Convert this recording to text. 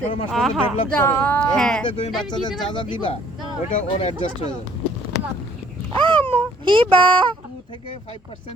18 মাস পর্যন্ত ডেভেলপ করে। এর মধ্যে তুমি বাচ্চাদের যা যা দিবা, ওইটা ওর অ্যাডজাস্ট হয়ে যাবে। আম্মু, হিবা। 2 থেকে 5%।